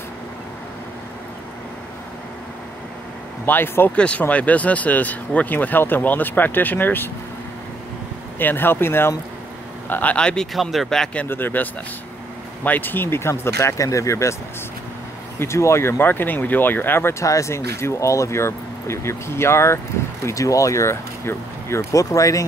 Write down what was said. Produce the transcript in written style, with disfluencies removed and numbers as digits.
My focus for my business is working with health and wellness practitioners and helping them. I become their back end of their business. My team becomes the back end of your business. We do all your marketing, we do all your advertising, we do all of your PR, we do all your book writing.